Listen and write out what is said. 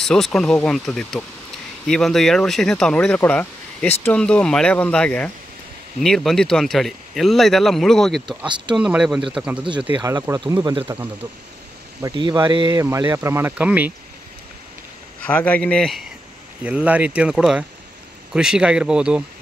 ಸೋಸ್ಕೊಂಡು ಹೋಗುವಂಥದ್ದಿತ್ತು. ಈ ಒಂದು 2 ವರ್ಷ ಹಿಂದೆ ತಾವು ನೋಡಿದರೆ ಕೂಡ ಎಷ್ಟೊಂದು ಮಳೆ ಬಂದಾಗೆ ನೀರು ಬಂದಿತ್ತು ಅಂಥೇಳಿ ಎಲ್ಲ ಇದೆಲ್ಲ ಮುಳುಗೋಗಿತ್ತು. ಅಷ್ಟೊಂದು ಮಳೆ ಬಂದಿರತಕ್ಕಂಥದ್ದು, ಜೊತೆಗೆ ಹಳ್ಳ ಕೂಡ ತುಂಬಿ ಬಂದಿರತಕ್ಕಂಥದ್ದು. ಬಟ್ ಈ ಬಾರಿ ಮಳೆಯ ಪ್ರಮಾಣ ಕಮ್ಮಿ, ಹಾಗಾಗಿಯೇ ಎಲ್ಲ ರೀತಿಯಿಂದ ಕೂಡ ಕೃಷಿಗಾಗಿರ್ಬೋದು.